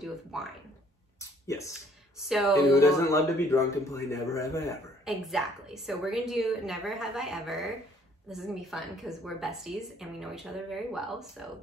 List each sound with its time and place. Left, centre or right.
0.0 s speech: centre
2.1 s speech: centre
2.5 s a woman's voice: centre